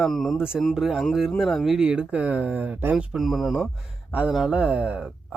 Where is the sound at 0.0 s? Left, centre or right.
Centre.